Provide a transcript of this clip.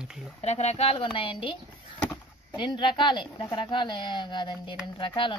రకరకాలుగా ఉన్నాయండి. రెండు రకాలే, రకరకాలే కాదండి, రెండు రకాలు.